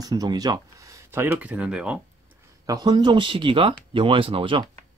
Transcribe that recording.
순종이죠. 자, 이렇게 되는데요. 자, 헌종 시기가 영화에서 나오죠.